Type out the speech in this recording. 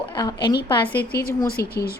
એની પાસેથી જ હું શીખી.